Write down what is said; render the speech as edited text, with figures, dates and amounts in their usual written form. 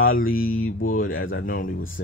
Hollywood, as I normally would say.